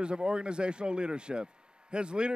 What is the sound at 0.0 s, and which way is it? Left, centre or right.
A man's voice, right.